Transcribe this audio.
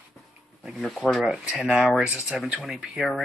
I can record about 10 hours at 720p already.